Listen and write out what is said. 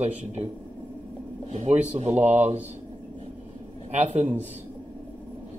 I should do. The voice of the laws. Athens.